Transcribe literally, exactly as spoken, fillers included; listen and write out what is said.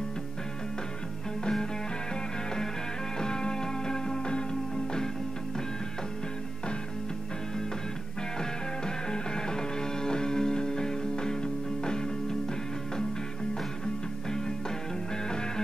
(no speech)